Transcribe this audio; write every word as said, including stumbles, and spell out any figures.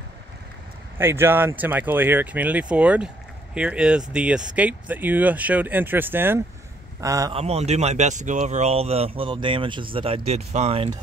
Hey John, Tim Iacola here at Community Ford. Here is the Escape that you showed interest in. Uh, I'm gonna do my best to go over all the little damages that I did find.